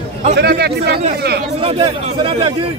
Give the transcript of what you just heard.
Senatè, ki pral pou nou la? Senatè Guy.